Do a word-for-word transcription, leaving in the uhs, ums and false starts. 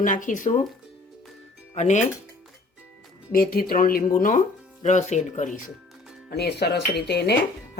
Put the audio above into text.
નાખીશું અને બેથી ત્રણ લીંબુનો રસ એડ કરીશું અને સરસ રીતે એને.